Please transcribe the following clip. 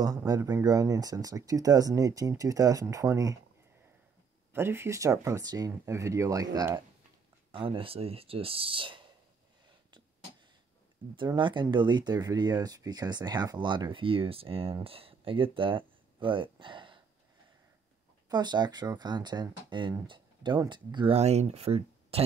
Might have been grinding since like 2018, 2020. But if you start posting a video like that, honestly, just, they're not going to delete their videos because they have a lot of views, and I get that, but post actual content and don't grind for